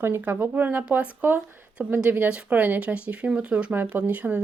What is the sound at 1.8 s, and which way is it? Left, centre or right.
Speech, right.